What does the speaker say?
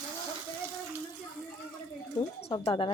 সব দাদারা।